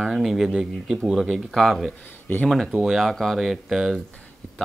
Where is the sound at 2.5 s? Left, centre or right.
Centre.